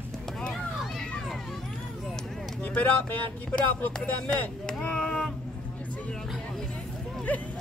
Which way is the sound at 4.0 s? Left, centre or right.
Centre.